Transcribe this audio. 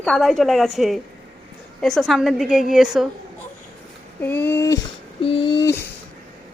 কাদায় চলে গেছে। এসো, সামনের দিকে এগিয়ে এসো। ইহ ইহ।